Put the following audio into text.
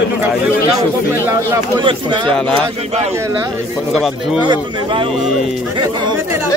Yo chofe fwontyè a la. E fòk nou kapab di w.